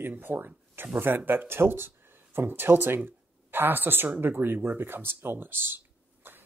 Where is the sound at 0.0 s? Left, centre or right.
Right.